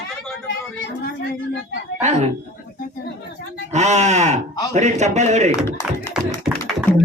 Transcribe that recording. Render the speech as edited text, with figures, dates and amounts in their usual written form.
ಹಾ, ಹೊಡಿ ಚಪ್ಪಾಳೆ ಹೊಡ್ರಿ.